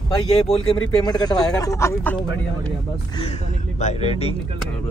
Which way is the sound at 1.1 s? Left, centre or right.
Centre.